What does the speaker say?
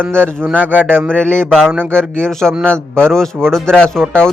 Junior, Junagadh, Amreli, Bhavnagar, Gir Somnath, Bharuch, Vadodara, Chhota.